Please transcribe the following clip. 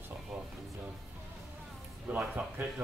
Sort of and we like that kit.